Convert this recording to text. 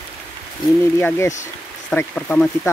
Ini dia guys, strike pertama kita.